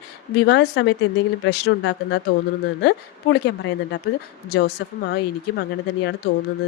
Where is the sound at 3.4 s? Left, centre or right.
Left.